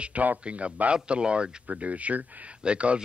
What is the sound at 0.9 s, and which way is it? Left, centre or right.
A man's voice, right.